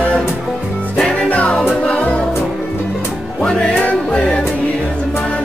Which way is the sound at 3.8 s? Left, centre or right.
Left.